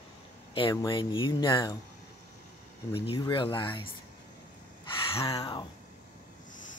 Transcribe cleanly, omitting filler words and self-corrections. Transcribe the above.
And when you know, and when you realize how